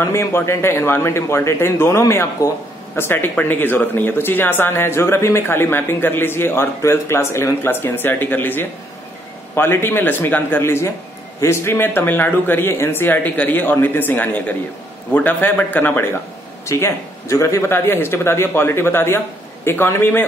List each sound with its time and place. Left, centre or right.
0.0 s a man's voice: left
16.6 s a man's voice: left